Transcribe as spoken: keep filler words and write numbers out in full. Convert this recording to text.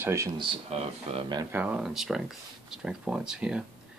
Of uh, manpower and strength, strength points here.